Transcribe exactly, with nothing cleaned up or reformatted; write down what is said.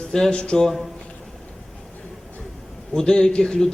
Те, що у деяких людей.